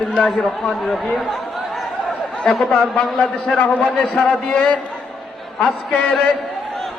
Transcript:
বিসমিল্লাহির রহমানির রহিম। একতার বাংলাদেশের আহ্বানে সাড়া দিয়ে আজকের।